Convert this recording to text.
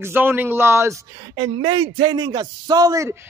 Zoning laws and maintaining a solid